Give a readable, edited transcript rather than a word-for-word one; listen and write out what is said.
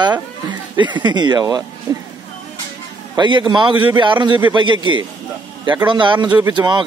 ఎవ్వ పైకి ఎక్కి మామకు చూపి, ఆర్న చూపి, పైకి ఎక్కి ఎక్కడుందో ఆర్న చూపించు మామకి.